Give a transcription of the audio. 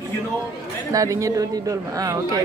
Na di ɲe do di dol ma. Ah, ok.